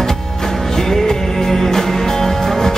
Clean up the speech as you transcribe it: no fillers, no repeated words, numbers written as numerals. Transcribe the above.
Yeah.